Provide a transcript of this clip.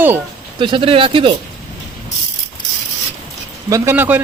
તો છત્રી રાખી દો, બંધ કરી નાખો એને.